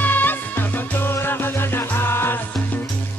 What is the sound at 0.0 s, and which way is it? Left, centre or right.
Music, left.